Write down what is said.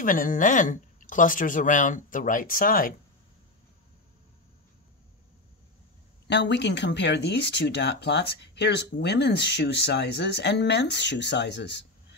And then clusters around the right side. Now we can compare these two dot plots. Here's women's shoe sizes and men's shoe sizes.